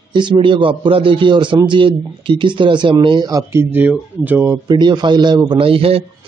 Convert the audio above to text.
इस वीडियो को आप पूरा देखिए और समझिए कि किस तरह से हमने आपकी जो PDF file है वो बनाई है।